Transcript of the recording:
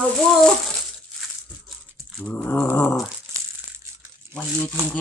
A wolf. What do you think?